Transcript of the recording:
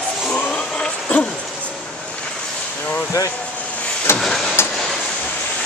You know what I'm saying?